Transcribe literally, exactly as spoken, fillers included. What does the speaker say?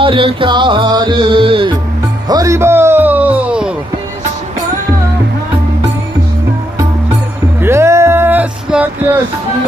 Hare Hare. Haribol! Krishna Krishna.